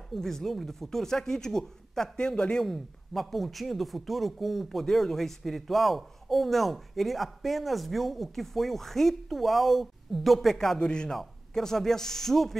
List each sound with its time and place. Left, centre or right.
0.1 s speech: centre
2.6 s speech: centre
10.8 s speech: centre
11.1 s speech: centre